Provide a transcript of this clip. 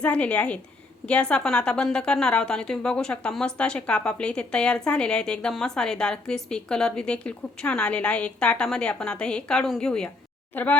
झालेले आहेत. गॅस आपण आता बंद करणार आहोत आणि तुम्ही बघू शकता, मस्त असे काप आपले इथे तयार झालेले आहेत. एकदम मसालेदार, क्रिस्पी, कलर बी देखील खूप छान आलेला आहे. एक ताटामध्ये आपण आता हे काढून घेऊया. तर बघा.